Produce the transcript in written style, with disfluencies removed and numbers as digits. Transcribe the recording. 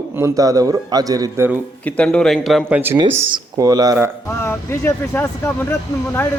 ಮುಂತಾದವರು ಹಾಜರಿದ್ದರು. Kittandur Venkatram, punch news, Kolar. BJP ಶಾಸಕ ಮುನಿರತ್ನ ನಾಯ್ಡು.